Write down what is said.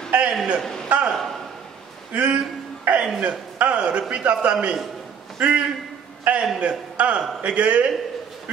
N, 1. U, N, 1. Repeat after me. U, N, 1. Again.